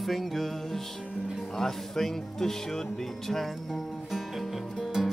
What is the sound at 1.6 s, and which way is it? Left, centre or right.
Speech, centre.